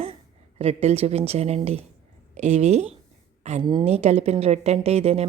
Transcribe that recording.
రొట్టెలు చూపించానండి. ఇవి అన్నీ కలిపిన రొట్టె అంటే ఇదేనే.